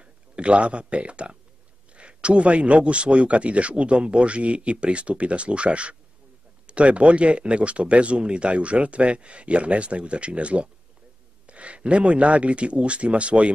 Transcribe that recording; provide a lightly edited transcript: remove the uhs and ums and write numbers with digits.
Glava peta. Čuvaj nogu svoju kad ideš u dom Božji i pristupi da slušaš. To je bolje nego što bezumni daju žrtve, jer ne znaju da čine zlo. Nemoj nagliti ustima svojim.